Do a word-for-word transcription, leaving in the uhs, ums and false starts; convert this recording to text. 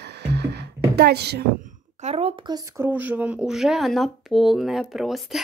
Дальше. Коробка с кружевом. Уже она полная просто.